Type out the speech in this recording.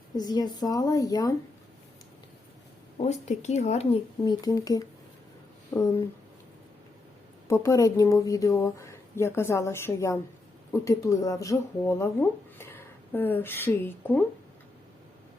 Зв'язала я ось такі гарні мітинки. В попередньому відео я казала, що я утеплила вже голову, шийку.